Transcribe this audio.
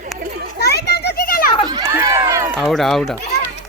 Out, out.